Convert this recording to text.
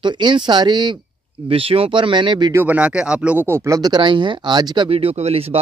तो इन सारी विषयों पर मैंने वीडियो बना के आप लोगों को उपलब्ध कराई हैं। आज का वीडियो केवल इस बात।